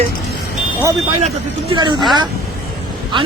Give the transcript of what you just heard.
हो, मी पाहिलं आता, ती तुमची गाडी होती का?